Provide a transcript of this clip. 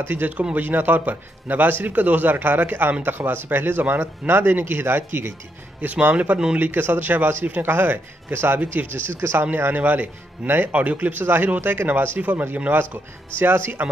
जज को मुबैना तौर पर नवाज शरीफ का 2018 के आम इंतखाबात से पहले ज़मानत न देने की हिदायत की गई थी। इस मामले पर नून लीग के सदर शहबाज शरीफ ने कहा है कि साबिक चीफ जस्टिस के सामने आने वाले नए ऑडियो क्लिप से जाहिर होता है कि नवाज शरीफ और मरियम नवाज को सियासी।